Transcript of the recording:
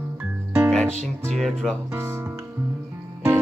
Catching teardrops.